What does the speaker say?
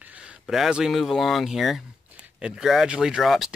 But as we move along here, it gradually drops